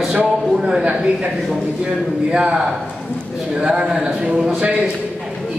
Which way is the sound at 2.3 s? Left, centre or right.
Centre.